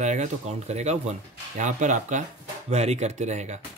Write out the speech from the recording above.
आएगा तो काउंट करेगा 1। यहाँ पर आपका वेरी करते रहेगा।